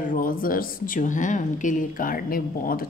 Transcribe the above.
Rogers जो हैं उनके लिए कार्ड ने बहुत।